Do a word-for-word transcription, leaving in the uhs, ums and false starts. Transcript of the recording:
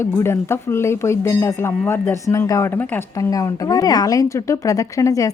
గుడి అంతా ఫుల్ అయిపోయిద్దండి. అసలు అమ్మవారి దర్శనం కావడమే కష్టంగా ఉంటుంది. వారి ఆలయం చుట్టూ ప్రదక్షిణ.